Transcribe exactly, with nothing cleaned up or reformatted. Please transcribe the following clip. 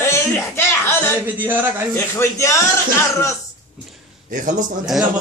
الحكاية حالك. في ديارك على يا أخوي ديارك على الراس. إيه خلصنا انت. لا.